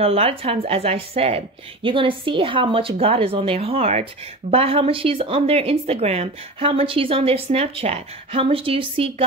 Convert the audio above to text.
A lot of times, as I said, you're going to see how much God is on their heart by how much he's on their Instagram, how much he's on their Snapchat. How much do you see God?